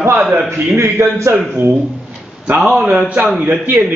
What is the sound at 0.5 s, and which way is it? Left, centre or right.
Speech, right.